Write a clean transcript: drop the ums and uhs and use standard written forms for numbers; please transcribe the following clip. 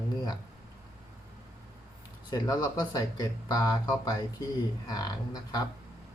เงือก เสร็จแล้วเราก็ใส่เกล็ดปลาเข้าไปที่หางนะครับ